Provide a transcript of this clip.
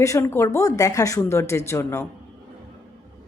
পরিবেশন করব দেখা সৌন্দর্যের জন্য।